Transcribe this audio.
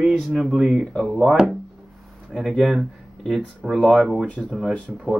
Reasonably light, and again, it's reliable, which is the most important.